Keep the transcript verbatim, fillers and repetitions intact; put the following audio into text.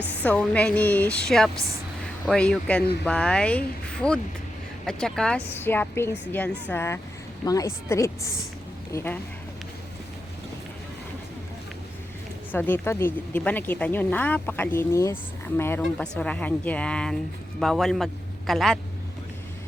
So many shops where you can buy food at saka shoppings dyan sa mga streets. Yeah. So dito, di, di ba nakita nyo, napakalinis. Merong basurahan dyan. Bawal magkalat.